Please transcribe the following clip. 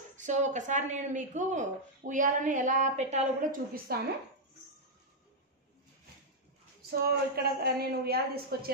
So ఒకసారి నేను మీకు ఉయ్యాలను ఎలా పెట్టాలో కూడా చూపిస్తాను. సో ఇక్కడ నేను ఉయ్యాల తీసుకొచ్చి.